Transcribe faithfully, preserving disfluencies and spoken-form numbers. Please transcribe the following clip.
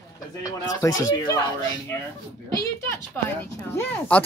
Does anyone else want a This place is beer while we're in here? Are you Dutch by any chance? Yes. I'll